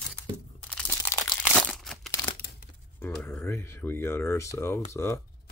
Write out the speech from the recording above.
All right, we got ourselves a